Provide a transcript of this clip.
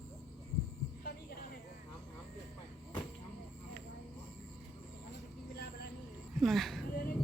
มา